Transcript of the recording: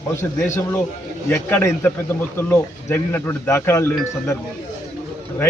బహుశా దేశంలో ఎక్కడ ఇంత పెద్ద మొత్తంలో జరిగినటువంటి దాఖలాలు లేని సందర్భం.